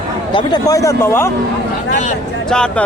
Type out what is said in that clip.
গাভীটা কয় দাঁত বাবা? চার দাঁত।